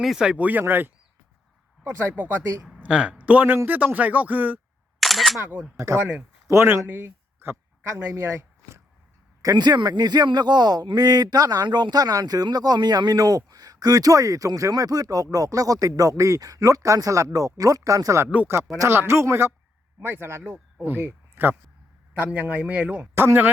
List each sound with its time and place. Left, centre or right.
0.2 s speech: centre
0.7 s speech: right
2.7 s speech: centre
4.9 s single-lens reflex camera: centre
5.9 s speech: right
6.5 s speech: right
6.8 s a sound: right
7.9 s speech: right
9.4 s speech: right
15.9 s speech: right
18.9 s speech: right
21.0 s a sound: right
22.2 s speech: right
23.1 s speech: right